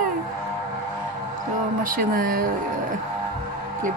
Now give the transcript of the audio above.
Машина.